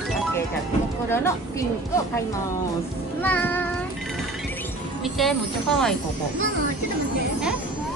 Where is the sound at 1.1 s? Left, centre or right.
Centre.